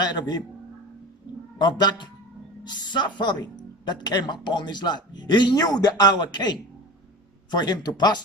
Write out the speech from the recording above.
Of him, of that suffering that came upon his life. He knew the hour came for him to pass.